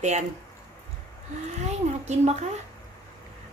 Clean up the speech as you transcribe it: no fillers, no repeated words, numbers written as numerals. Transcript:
แตน เฮ้ยน่ากินบ่คะ?